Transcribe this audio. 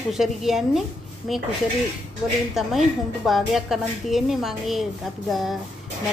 කුසරි කියන්නේ මේ කුසරි වලින් තමයි හුඬු භාගයක් අරන් තියෙන්නේ. මං ඒ අපි.